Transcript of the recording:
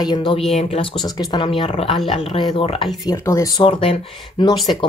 yendo bien, que las cosas que están a mi alrededor hay cierto desorden, no sé cómo.